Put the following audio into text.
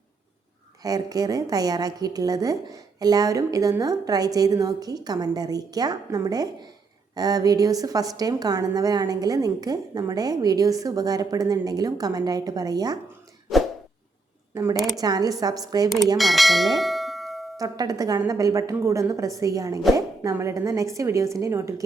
Hair care തയ്യാറാക്കിയിട്ടുള്ളത്. എല്ലാവരും ഇതൊന്ന് ട്രൈ ചെയ്ത് നോക്കി കമന്റ് അറിയിക്കുക. നമ്മുടെ videos first time കാണുന്നവരാണെങ്കിൽ നിങ്ങൾക്ക് നമ്മുടെ വീഡിയോസ് ഉപകാരപ്പെടുന്നുണ്ടെങ്കിലും കമൻറ്റായിട്ട് പറയുക. നമ്മുടെ ചാനൽ സബ്സ്ക്രൈബ് ചെയ്യാൻ മറക്കല്ലേ. തൊട്ടടുത്ത് കാണുന്ന ബെൽ ബട്ടൺ കൂടെ ഒന്ന് പ്രസ് ചെയ്യുകയാണെങ്കിൽ നമ്മളിടുന്ന നെക്സ്റ്റ് വീഡിയോസിന്റെ നോട്ടിഫിക്കേഷൻ.